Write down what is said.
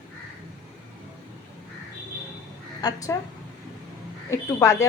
আচ্ছা, একটু বাদে।